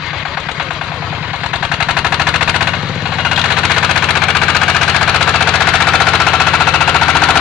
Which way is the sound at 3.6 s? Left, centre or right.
Centre.